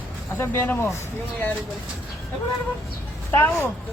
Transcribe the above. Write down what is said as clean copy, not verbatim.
Asan biyana mo? Yung mayari ko. Eh, wala naman. Tao.